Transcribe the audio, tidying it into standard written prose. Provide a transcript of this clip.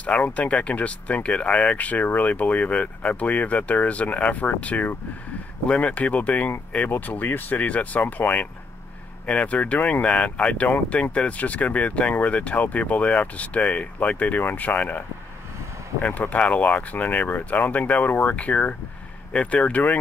I don't think I can just think it. I actually really believe it. I believe that there is an effort to limit people being able to leave cities at some point. And if they're doing that, I don't think that it's just going to be a thing where they tell people they have to stay like they do in China and put padlocks in their neighborhoods. I don't think that would work here. If they're doing